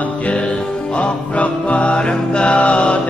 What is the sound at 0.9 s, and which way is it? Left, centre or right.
Music, left.